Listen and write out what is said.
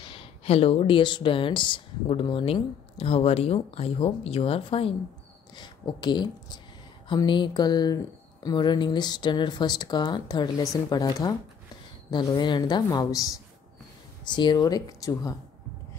Hello dear students, good morning. How are you? I hope you are fine. Okay, हमने कल modern English standard first का third lesson पढ़ा था, the lion and the mouse, शेर और एक चूहा।